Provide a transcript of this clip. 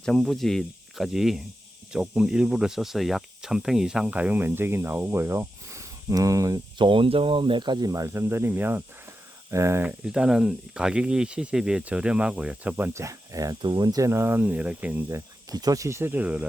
전부지까지 조금 일부를 써서 약 1000평 이상 가용 면적이 나오고요. 좋은 점은 몇 가지 말씀드리면, 일단은 가격이 시세에 비해 저렴하고요. 첫 번째. 두 번째는 이렇게 이제 기초시설을